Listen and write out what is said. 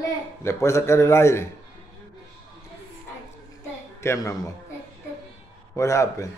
Le puedes sacar el aire. ¿Qué, mi amor? What happened?